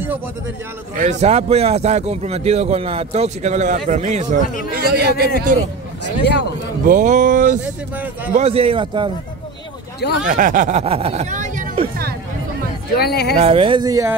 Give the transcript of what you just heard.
El sapo ya va a estar comprometido con la tóxica, no le va a dar permiso. ¿Y yo qué futuro? Vos sí iba a estar. Yo. Yo en el ejército. La vez ya.